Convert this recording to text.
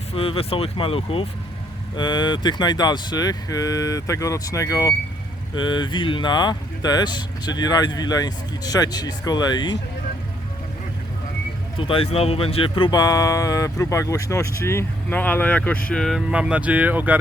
Wesołych maluchów, tych najdalszych, tegorocznego Wilna też, czyli rajd wileński, trzeci z kolei. Tutaj znowu będzie próba głośności, no ale jakoś mam nadzieję ogarniemy.